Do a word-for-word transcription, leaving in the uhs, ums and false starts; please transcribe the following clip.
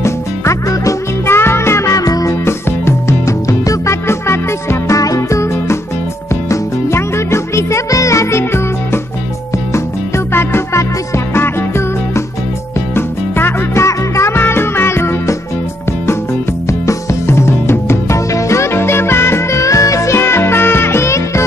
Aku ingin tahu namamu. Tupa-tupa siapa itu? Yang duduk di sebelah situ. Tupa-tupa siapa itu? Tak usah engkau malu-malu. Tutu patu siapa itu?